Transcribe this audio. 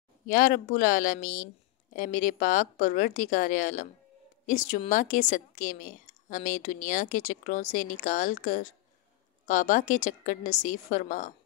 या रब्बुल आलमीन, ए मेरे पाक परवरदिगार आलम, इस जुम्मा के सदक़े में हमें दुनिया के चक्करों से निकाल कर काबा के चक्कर नसीब फरमा।